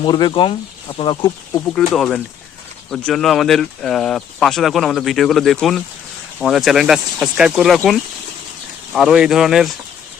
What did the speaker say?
মরবে কম, আপনারা খুব উপকৃত হবেন। ওর জন্য আমাদের পাশে থাকুন, আমাদের ভিডিওগুলো দেখুন, আমাদের চ্যানেলটা সাবস্ক্রাইব করে রাখুন। আরও এই ধরনের।